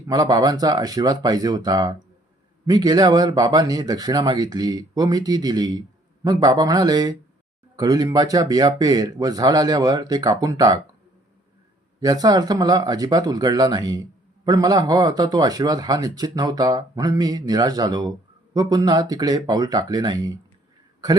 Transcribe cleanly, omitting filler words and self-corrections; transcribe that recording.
मला बाबांचा आशीर्वाद पाहिजे होता. मी गेल्यावर बाबांनी दक्षिणा मागितली व मी ती दिली. मग बाबा म्हणाले, कडुलिंबाच्या बिया पेर व झाड आल्यावर ते कापून टाक. याचा अर्थ मला अजिबात उलगडला नाही, पण मला हवा होता तो आशीर्वाद हा निश्चित नव्हता, म्हणून मी निराश झालो व पुन्हा तिकडे पाऊल टाकले नाही. खरे.